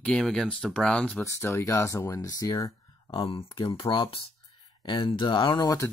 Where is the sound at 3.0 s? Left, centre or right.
Left.